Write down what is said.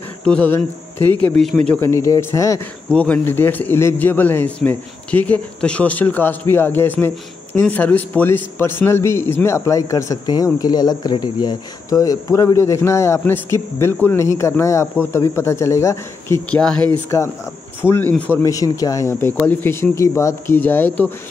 2003 के बीच में जो कैंडिडेट्स हैं वो कैंडिडेट्स एलिजिबल हैं इसमें, ठीक है। तो सोशल कास्ट भी आ गया इसमें। In service police personnel भी इसमें अप्लाई कर सकते हैं, उनके लिए अलग क्राइटेरिया है। तो पूरा वीडियो देखना है आपने, स्किप बिल्कुल नहीं करना है, आपको तभी पता चलेगा कि क्या है इसका फुल इन्फॉर्मेशन क्या है। यहाँ पे क्वालिफिकेशन की बात की जाए तो।